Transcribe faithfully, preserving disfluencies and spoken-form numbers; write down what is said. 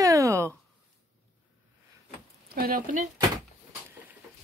Want to open it?